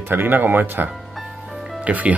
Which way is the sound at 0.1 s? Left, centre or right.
Right.